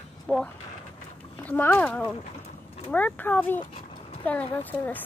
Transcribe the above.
Well, tomorrow we're probably gonna go to the